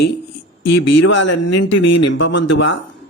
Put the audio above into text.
ఈ బీరువాలన్నింటినీ నింపమందువా?